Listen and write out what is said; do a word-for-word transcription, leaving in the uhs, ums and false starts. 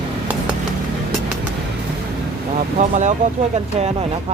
นะครับเข้ามาแล้วก็ช่วยกันแชร์หน่อยนะครับ